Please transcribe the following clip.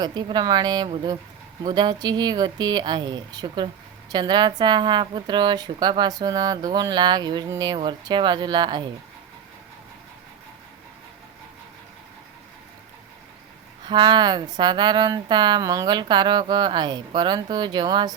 गतीप्रमाणे बुधाचीही गती आहे. चंद्राचा हा पुत्र शुक्रापासून 2 लाख योजने वरच्या बाजूला आहे. हा साधारणतः मंगलकारक आहे. परंतु जेव्हा.